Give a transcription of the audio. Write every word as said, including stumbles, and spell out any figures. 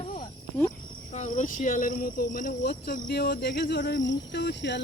হুম? ওর শিয়ালের মতো, মানে ওর চোখ দিয়ে ও দেখেছে, ওর ওই মুখটাও শিয়াল।